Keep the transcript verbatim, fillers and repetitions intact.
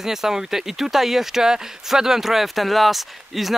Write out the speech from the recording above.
Niesamowite. I tutaj jeszcze wszedłem trochę w ten las i znalazłem.